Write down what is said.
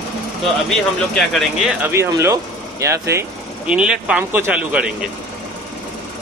तो अभी हम लोग क्या करेंगे, अभी हम लोग यहाँ से इनलेट पंप को चालू करेंगे।